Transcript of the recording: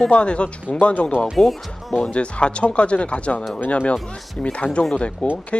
초반에서 중반 정도 하고 뭐 이제 4천까지는 가지 않아요. 왜냐하면 이미 단종도 됐고.